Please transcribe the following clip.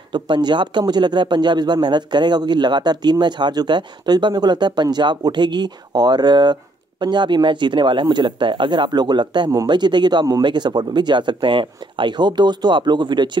तो पंजाब का मुझे लग रहा है पंजाब इस बार मेहनत करेगा क्योंकि लगातार 3 मैच हार चुका है। तो इस बार मेरे को लगता है पंजाब उठेगी और पंजाब ये मैच जीतने वाला है मुझे लगता है। अगर आप लोगों को लगता है मुंबई जीतेगी तो आप मुंबई के सपोर्ट में भी जा सकते हैं। I hope दोस्तों आप लोगों को वीडियो अच्छी।